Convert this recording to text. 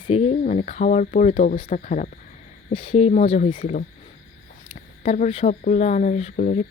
মানে খাওয়ার পরে তো অবস্থা খারাপ, সেই মজা হয়েছিল। তারপরে সবগুলো আনারসগুলোরে।